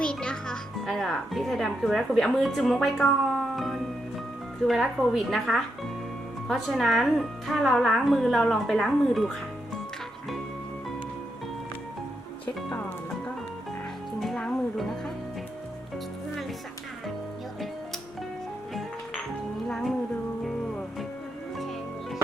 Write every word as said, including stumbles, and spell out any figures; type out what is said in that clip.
วิดนะคะ อ่าพริกไทยดำคือไวรัสโควิดเอามือจุ่มลงไปก่อน คือไวรัสโควิดนะคะ เพราะฉะนั้นถ้าเราล้างมือเราลองไปล้างมือดูค่ะ ค่ะ เช็ดก่อนแล้วก็อ่ะทีนี้ล้างมือดูนะคะ มันสะอาดเยอะเลย ทีนี้ล้างมือดู แค่นี้